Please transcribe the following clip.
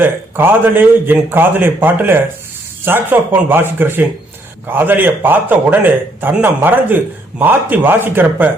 காதலே என் காதலே பாட்டுல சாக்ஸோபோன் வாசிக்கிற சீன். காதலிய பார்த்த உடனே தன்னை மறந்து மாத்தி வாசிக்கிறப்ப.